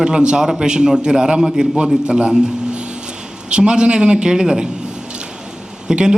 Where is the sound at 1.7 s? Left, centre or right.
Right.